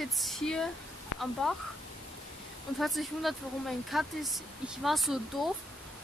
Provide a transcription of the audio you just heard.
Jetzt hier am Bach und falls ihr euch wundert, warum ein Cut ist, ich war so doof.